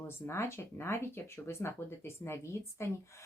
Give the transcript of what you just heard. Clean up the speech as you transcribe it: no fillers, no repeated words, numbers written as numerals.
Значать, навіть якщо ви знаходитесь на відстані.